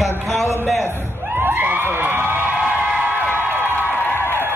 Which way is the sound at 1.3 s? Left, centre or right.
Right.